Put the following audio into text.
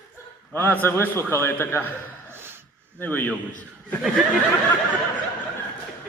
Вона це вислухала і така: "Не вийобуйся".